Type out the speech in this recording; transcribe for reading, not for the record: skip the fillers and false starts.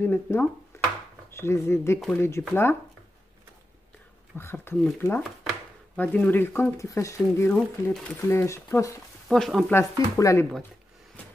Maintenant, je les ai décollés du plat. وخرتهم من ال plat. غادي نوري لكم كيفاش نديرهم في les poches en plastique ولا les boîtes.